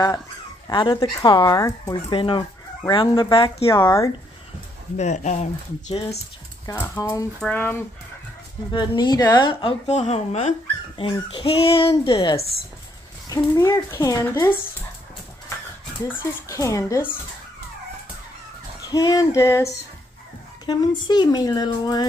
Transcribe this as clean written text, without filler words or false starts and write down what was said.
Got out of the car. We've been around the backyard, but we just got home from Vinita, Oklahoma. And Candace. Come here, Candace. This is Candace. Candace, come and see me, little one.